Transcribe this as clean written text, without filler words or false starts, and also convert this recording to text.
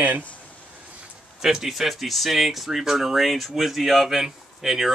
In 50-50 sink, 3-burner range with the oven, and your